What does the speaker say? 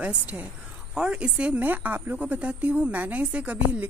है। और इसे मैं आप लोगों को बताती हूँ, मैंने इसे कभी।